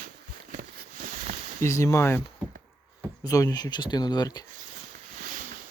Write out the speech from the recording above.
І знімаємо зовнішню частину дверки.